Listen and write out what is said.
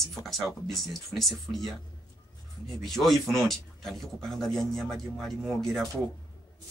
Focus awo ku business, tufune sefuliya, tufune ebiki. Oh, if not, tandike kupanga bya nnyama gye mwali mwogerako.